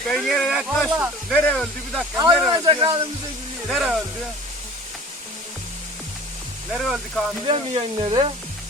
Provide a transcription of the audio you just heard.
Ben yere yaklaş. Nereye öldü? Bir dakika. Nereye öldü? Alınacak halimize gülüyor. Nereye öldü? Nereye öldü Kanuni? Bilemeyenlere.